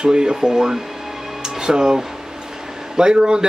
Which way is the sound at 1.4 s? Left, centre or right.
Right.